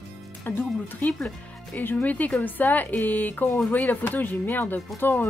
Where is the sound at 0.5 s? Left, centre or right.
Left.